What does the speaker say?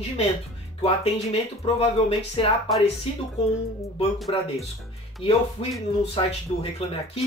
Que o atendimento provavelmente será parecido com o Banco Bradesco. E eu fui no site do Reclame Aqui.